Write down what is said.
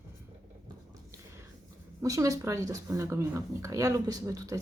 Musimy sprowadzić do wspólnego mianownika. Ja lubię sobie tutaj